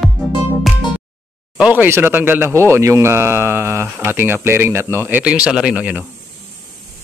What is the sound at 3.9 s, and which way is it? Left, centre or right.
Speech, right.